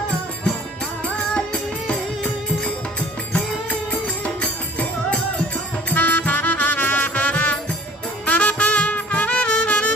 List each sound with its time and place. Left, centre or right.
3.3 s music: left
5.9 s music: left